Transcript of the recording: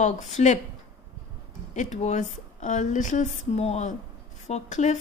Flip. It was a little small for Cliff.